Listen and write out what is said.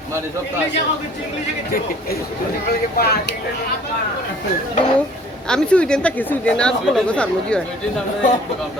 মানে সব তো আছে। দিমু। আমি সুইডেন থাকি, সুইডেন আর ব্লগো ছাড়মু, জি অয়। সুইডেন আমরা।